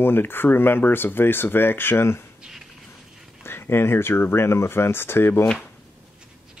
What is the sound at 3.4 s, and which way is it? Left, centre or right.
Speech, left.